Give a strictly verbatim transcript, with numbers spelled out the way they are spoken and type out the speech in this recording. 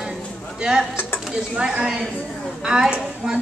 That is why I I want.